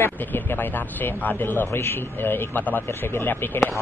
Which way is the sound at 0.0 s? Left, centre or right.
Left.